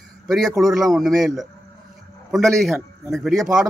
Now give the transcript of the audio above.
பெரிய குளிர்லாம் ஒன்றுமே இல்லை. புண்டலீகன் எனக்கு பெரிய பாடம்.